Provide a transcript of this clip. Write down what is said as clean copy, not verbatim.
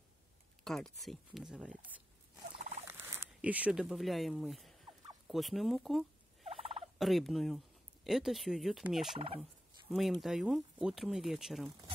Кальций называется. Еще добавляем мы костную муку, рыбную. Это все идет в мешанку. Мы им даем утром и вечером.